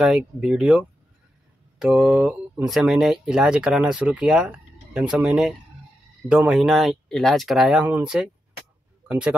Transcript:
एक वीडियो, तो उनसे मैंने इलाज कराना शुरू किया। लमसम मैंने 2 महीना इलाज कराया हूँ उनसे, कम से कम।